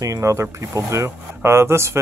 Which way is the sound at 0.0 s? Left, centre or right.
Right.